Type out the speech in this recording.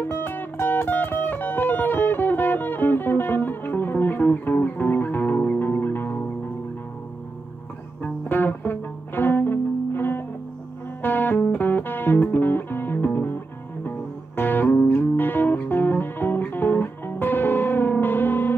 (no speech)